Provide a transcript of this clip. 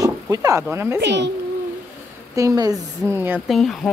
Cuidado, olha a mesinha. Tem mesinha, tem.